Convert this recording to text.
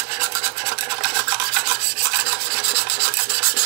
(no speech)